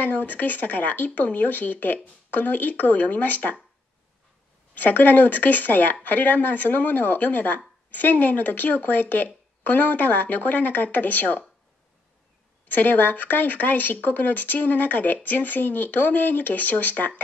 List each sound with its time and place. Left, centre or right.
0.0 s speech: left
4.7 s speech: left
12.6 s speech: left